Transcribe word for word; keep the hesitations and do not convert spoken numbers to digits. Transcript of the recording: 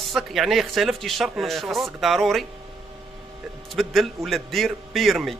خاصك يعني اختلفتي الشرط من الشروط، خاصك ضروري تبدل ولا دير permis.